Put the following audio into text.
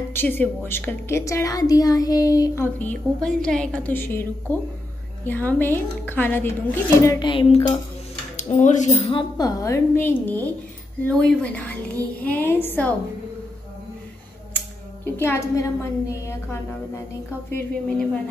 अच्छे से वॉश करके चढ़ा दिया है। अब ये उबल जाएगा तो शेरू को यहाँ मैं खाना दे दूँगी डिनर टाइम का। और यहाँ पर मैंने लोई बना ली है सब, क्योंकि आज मेरा मन नहीं है खाना बनाने का, फिर भी मैंने बना।